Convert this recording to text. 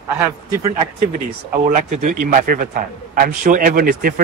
I have different activities I would like to do in my favorite time. I'm sure everyone is different.